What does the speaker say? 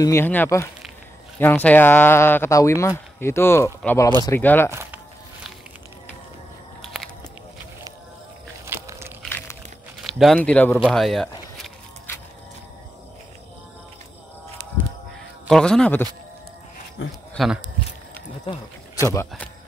Ilmiahnya apa? Yang saya ketahui mah itu laba-laba serigala. Dan tidak berbahaya. Kalau ke sana apa tuh? Ke sana. Nggak tahu. Coba.